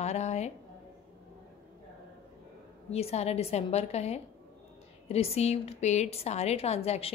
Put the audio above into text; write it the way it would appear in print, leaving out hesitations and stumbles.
रहा है। ये सारा दिसंबर का है। रिसीव्ड, पेड सारे ट्रांजैक्शन।